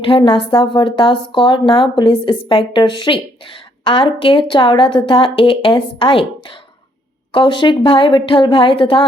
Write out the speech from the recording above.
હેઠળ નાસ્તા ફરતા સ્કોડના police inspector Shri RK. Chavda તથા એએસઆઈ કૌશિકભાઈ વિઠ્ઠલભાઈ તથા.